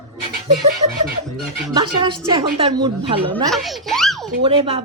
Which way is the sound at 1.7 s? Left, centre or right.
Centre.